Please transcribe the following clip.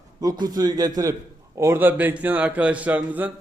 Bu kutuyu getirip orada bekleyen arkadaşlarımızın.